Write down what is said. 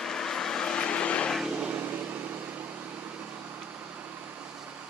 (no speech)